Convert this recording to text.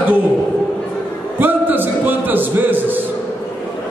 Quantas e quantas vezes